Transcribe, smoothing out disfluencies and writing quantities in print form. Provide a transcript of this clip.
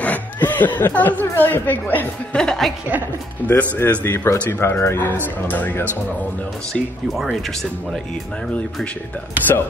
That was a really big whiff. I can't. This is the protein powder I use. I don't know, you guys want to all know. See, you are interested in what I eat, and I really appreciate that. So